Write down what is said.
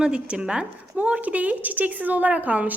Diktim ben. Bu orkideyi çiçeksiz olarak almıştım.